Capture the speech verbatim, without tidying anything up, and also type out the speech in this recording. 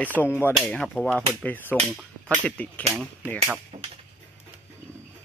ส่งบ่ได้นะครับ เพราะว่าเพิ่นไปส่งพลาสติกแข็งนี่ครับ